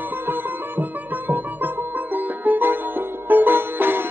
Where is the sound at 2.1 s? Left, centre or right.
Right.